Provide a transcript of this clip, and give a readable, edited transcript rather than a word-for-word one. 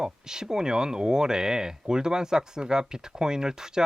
15년 5월에 골드만삭스가 비트코인을 투자